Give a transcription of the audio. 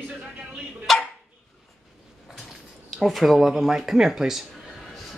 Oh, for the love of Mike. Come here, please.